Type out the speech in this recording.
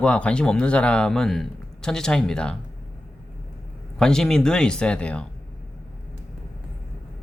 관심 없는 사람은 천지 차이입니다. 관심이 늘 있어야 돼요.